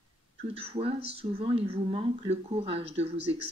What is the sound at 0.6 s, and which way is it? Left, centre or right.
Speech, centre.